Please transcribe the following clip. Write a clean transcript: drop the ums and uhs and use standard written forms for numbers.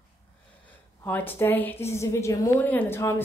Hi, today this is a video morning and the time is